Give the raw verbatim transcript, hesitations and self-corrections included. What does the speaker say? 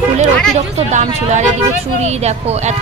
ফুলের অতিরিক্ত দাম ছিল। আর এদিকে চুড়ি দেখো।